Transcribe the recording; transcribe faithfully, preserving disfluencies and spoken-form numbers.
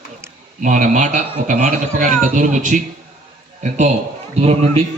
మన మాట ఒక మాట చెప్పగా ఇంత దూరం వచ్చి, ఎంతో దూరం నుండి.